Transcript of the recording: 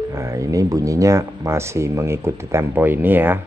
Nah, ini bunyinya masih mengikuti tempo ini ya.